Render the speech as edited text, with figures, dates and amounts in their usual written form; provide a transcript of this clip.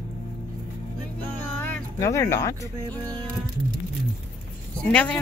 No, they're not. No, they're